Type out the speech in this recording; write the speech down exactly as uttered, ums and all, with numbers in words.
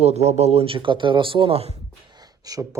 Два балончика терасона, щоб.